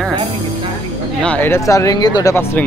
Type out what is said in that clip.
না, এটা 4 রিঙ্গিত, ওটা 5 রিঙ্গিত।